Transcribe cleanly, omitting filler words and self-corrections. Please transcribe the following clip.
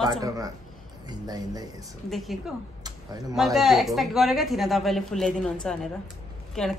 बाटोमा हिँड्दा हिँड्दै यसो देखेको। होइन, मैले त एक्सपेक्ट गरेकै थिइनँ तपाईँले फुल ल्याइदिनुहुन्छ भनेर, किनभने।